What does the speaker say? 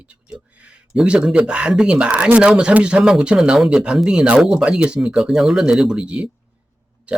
그죠? 여기서 근데 반등이 많이 나오면 33만 9천원 나오는데 반등이 나오고 빠지겠습니까? 그냥 흘러내려 버리지. 자,